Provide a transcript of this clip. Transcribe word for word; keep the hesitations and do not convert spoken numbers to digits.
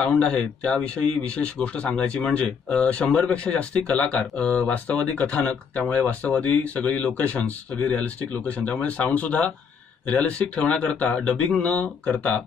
Sound आहे त्याविषयी विशेष गोष्ट सांगायची म्हणजे शंभरपेक्षा जास्ती कलाकार, वास्तववादी कथानक, त्यामुळे वास्तववादी सगळी लोकेशन्स, सगळी रिअलिस्टिक लोकेशन, त्यामुळे साऊंड सुद्धा रिअलिस्टिक ठेवण्याकरता डबिंग न करता.